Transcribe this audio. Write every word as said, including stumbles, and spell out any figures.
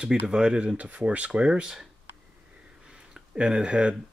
To be divided into four squares, and it had